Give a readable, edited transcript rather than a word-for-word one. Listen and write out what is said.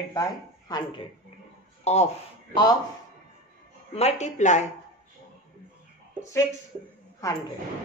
By 100. Off, off, multiply 600.